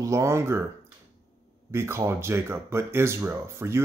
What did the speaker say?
Longer be called Jacob, but Israel, for you